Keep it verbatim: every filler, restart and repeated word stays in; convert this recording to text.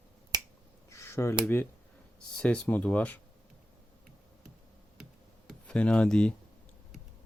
Şöyle bir ses modu var. Fena değil.